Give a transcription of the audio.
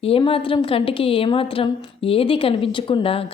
ఏమాత్రం కంటికి ఏమాత్రం ఏది కనిపించకుండా.